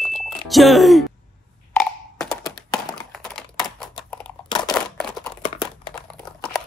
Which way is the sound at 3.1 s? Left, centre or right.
Centre.